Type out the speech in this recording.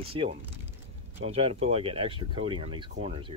Seal them. So I'm trying to put like an extra coating on these corners here.